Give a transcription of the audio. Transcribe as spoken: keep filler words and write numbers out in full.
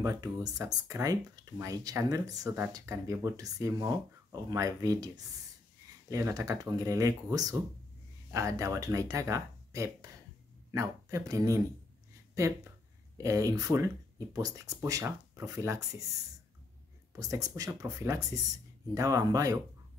Remember to subscribe to my channel so that you can be able to see more of my videos. Leo nataka tuongelelee kuhusu uh, dawa tunaitaga P E P. Now, P E P ni nini? P E P eh, in full ni post exposure prophylaxis. Post exposure prophylaxis ni dawa ambayo